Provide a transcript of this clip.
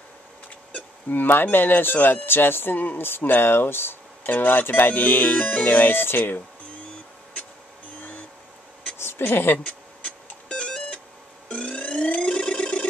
My manners were up Justin Snows and brought by the E in the race 2. Spin.